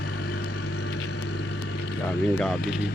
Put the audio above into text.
Daming gabi dito.